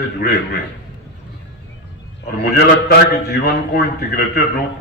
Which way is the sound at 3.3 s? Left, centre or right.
Left.